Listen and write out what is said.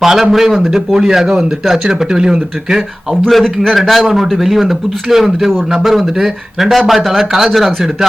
பல முறை வந்துட்டு போலியாக வந்துட்டு அச்சிடப்பட்டு வெளியே வந்துட்டு இருக்கு. அவ்வளவு எதுக்குங்க 2000 ரூபாய் நோட்டு வெளியே வந்த புதுசுலேயே வந்துட்டு ஒரு நபர் வந்துட்டு 2000 ரூபாய் தாள கலர் ஜெராக்ஸ் எடுத்து